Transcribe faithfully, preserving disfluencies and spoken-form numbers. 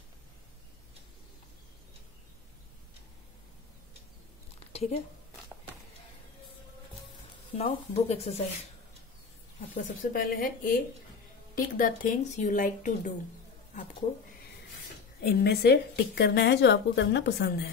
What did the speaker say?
ठीक है। Now book exercise. आपका सबसे पहले है A, tick the things you like to do. आपको इनमें से टिक करना है जो आपको करना पसंद है।